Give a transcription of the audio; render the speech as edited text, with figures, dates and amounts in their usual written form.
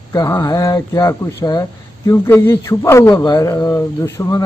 कहाँ है, क्या कुछ है, क्योंकि ये छुपा हुआ दुश्मन।